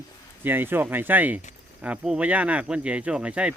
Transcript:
สิให้โชคให้ชัย ปู่พญานาคเพิ่นสิให้โชคให้ชัย